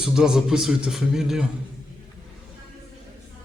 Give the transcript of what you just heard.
Сюди записуєте фамілію.